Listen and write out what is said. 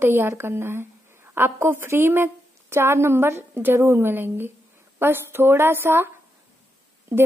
तैयार करना है। आपको फ्री में 4 नंबर जरूर मिलेंगे, बस थोड़ा सा।